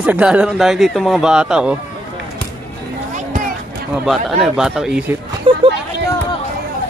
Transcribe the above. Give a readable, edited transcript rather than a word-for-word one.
Naglalaro tayo dito mga bata oh. Mga bata, ano eh, batang isip.